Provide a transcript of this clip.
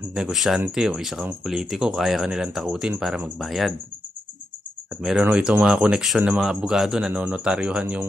Negosyante o isa kang politiko, kaya ka nilang takutin para magbayad. At meron ho itong mga koneksyon ng mga abogado na nonotaryuhan yung